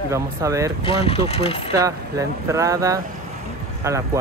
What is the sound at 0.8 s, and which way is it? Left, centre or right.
Speech, left.